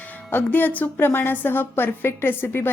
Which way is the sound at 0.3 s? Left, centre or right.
Left.